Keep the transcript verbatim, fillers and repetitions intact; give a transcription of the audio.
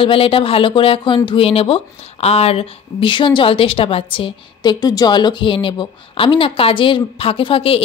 সকালবেলা এটা ভালো করে এখন ধুয়ে নেব। আর ভীষণ জল তেষ্টা পাচ্ছে, তো একটু জলও খেয়ে নেব। আমি না কাজের ফাঁকে ফাঁকে।